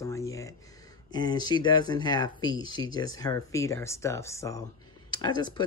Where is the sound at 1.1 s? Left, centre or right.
Centre.